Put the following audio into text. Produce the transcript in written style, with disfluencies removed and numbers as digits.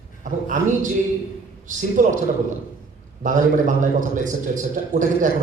এবং আমি যে সিম্পল অর্থটা বললাম, বাঙালি মানে বাংলায় কথা বলে, এটসেট্রা এটসেট্রা, ওটা কিন্তু এখন।